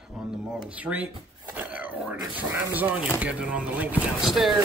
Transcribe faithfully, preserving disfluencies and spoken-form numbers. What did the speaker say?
On the Model three. I ordered it from Amazon. You get it on the link downstairs.